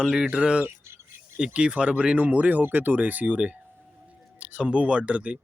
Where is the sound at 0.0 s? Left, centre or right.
Centre; by 2.6 s right.